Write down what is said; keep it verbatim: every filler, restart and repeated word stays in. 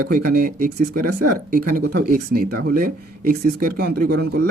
দেখো, এখানে x square আছে আর এখানে কোথাও এক্স নেই। তাহলে এক্স স্কোয়ারকে অন্তরীকরণ করলে।